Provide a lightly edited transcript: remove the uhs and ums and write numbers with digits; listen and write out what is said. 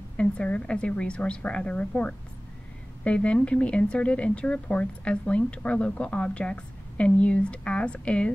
and serve as a resource for other reports. They then can be inserted into reports as linked or local objects and used as is.